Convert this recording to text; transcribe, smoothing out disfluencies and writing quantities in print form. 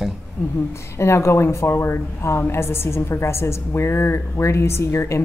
Mm-hmm. And now going forward, as the season progresses, where do you see your